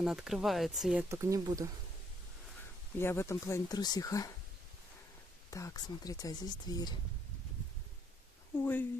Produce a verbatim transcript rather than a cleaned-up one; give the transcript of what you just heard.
Она открывается, я только не буду. Я в этом плане трусиха. Так, смотрите, а здесь дверь. Ой.